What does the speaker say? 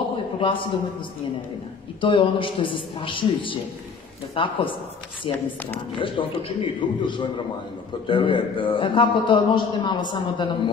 Je proglasio da umetnost nije nevina. I to je ono što je zastrašujuće, da tako, s jedne strane. Jeste, on to čini i drugdje u svojim romanima. Proteruje da... Kako to, možete malo samo da nam...